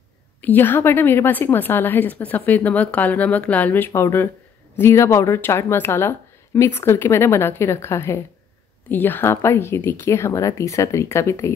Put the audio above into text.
यहाँ पर ना मेरे पास एक मसाला है जिसमें सफ़ेद नमक, काला नमक, लाल मिर्च पाउडर, ज़ीरा पाउडर, चाट मसाला मिक्स करके मैंने बना के रखा है। यहाँ पर ये देखिए हमारा तीसरा तरीका भी तैयार।